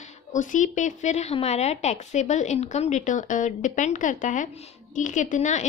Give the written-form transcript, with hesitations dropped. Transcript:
उसी पे फिर हमारा taxable income depend करता है कि कितना।